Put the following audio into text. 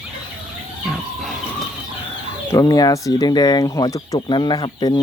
ตัวเมียสีแดงๆหัวจุกๆนั้นนะครับ เป็น